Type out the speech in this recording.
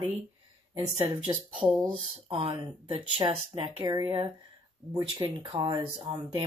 Instead of just pulls on the chest, neck area, which can cause damage.